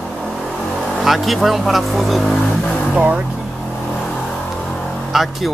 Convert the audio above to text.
Aqui vai um parafuso Torx. Aqui